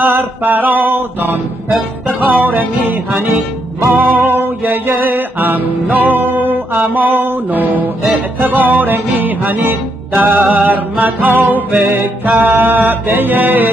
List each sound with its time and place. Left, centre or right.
0.0 s music: right
2.1 s music: right